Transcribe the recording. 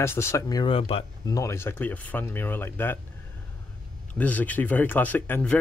Has the side mirror, but not exactly a front mirror like that. This is actually very classic and very